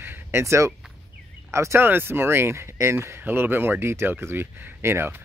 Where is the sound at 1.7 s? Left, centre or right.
Right.